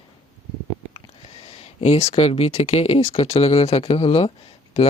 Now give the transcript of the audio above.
এ square B থেকে এ square চলে গেলে থাকে হলো।